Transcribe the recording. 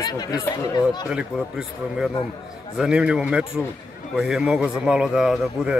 Smo priliku da prisustvujemo jednom zanimljivom meču koji je mogao za malo da bude.